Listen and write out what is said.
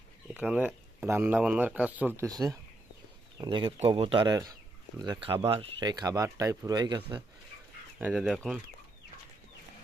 এখানে রান্না বান্নার কাজ চলতেছে। দেখে কবুতরের যে খাবার, সেই খাবারটাই ফুরিয়ে গেছে। এই যে দেখুন।